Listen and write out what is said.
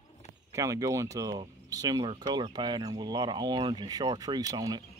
Kind of go into a similar color pattern with a lot of orange and chartreuse on it.